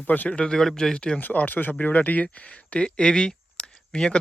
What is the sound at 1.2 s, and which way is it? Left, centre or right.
Speech, left.